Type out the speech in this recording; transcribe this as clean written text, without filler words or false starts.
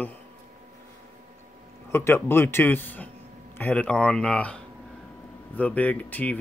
Hooked up Bluetooth, had it on the big TV.